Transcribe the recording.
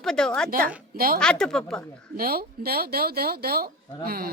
দাও, আচ্ছা। দাও। আচ্ছা পাপা। দাও দাও দাও দাও দাও।